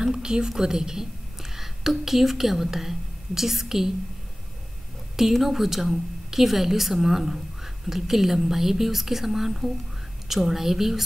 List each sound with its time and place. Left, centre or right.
0.0 s a woman's voice: centre
5.3 s speech: centre